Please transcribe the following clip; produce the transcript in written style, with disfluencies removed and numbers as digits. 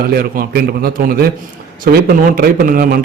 ஜாலியாக இருக்கும் அப்படின்ற மாதிரி தான் தோணுது. ஸோ வெயிட் பண்ணுவோம், ட்ரை பண்ணுங்கள்.